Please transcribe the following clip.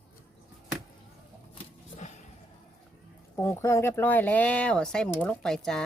ปรุงเครื่องเรียบร้อยแล้ว ใส่หมูลงไปจ้า